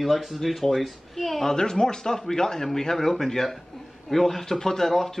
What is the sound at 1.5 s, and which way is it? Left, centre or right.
Speech, centre.